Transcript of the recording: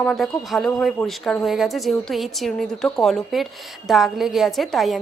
আমার দেখো ভালোভাবে পরিষ্কার হয়ে গেছে। যেহেতু এই চিরুনি দুটো কলপের দাগ লেগে আছে, তাই আমি।